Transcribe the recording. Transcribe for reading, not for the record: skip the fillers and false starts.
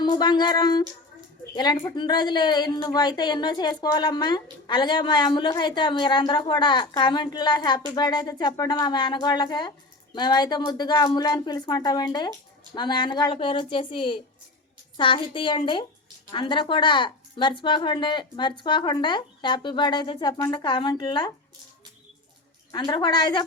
అమ్ము బంగారం, ఇలాంటి పుట్టినరోజులు నువ్వు అయితే ఎన్నో చేసుకోవాలమ్మా. అలాగే మా అమ్ములకి అయితే మీరందరూ కూడా కామెంట్లో హ్యాపీ బర్త్డే అయితే చెప్పండి మా మేనగోళ్ళకి. మేమైతే ముద్దుగా అమ్ములు అని పిలుచుకుంటామండి. మా మేనగాళ్ళ పేరు వచ్చేసి సాహితీ అండి. అందరూ కూడా మర్చిపోకుండా హ్యాపీ బర్త్డే అయితే చెప్పండి కామెంట్లో. అందరూ కూడా అయితే.